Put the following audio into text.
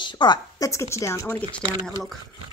All right, let's get you down. I want to get you down and have a look.